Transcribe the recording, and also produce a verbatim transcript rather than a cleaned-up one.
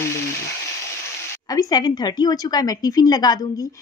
लूँगी। अभी seven thirty हो चुका है, मैं टिफ़िन लगा दूंगी।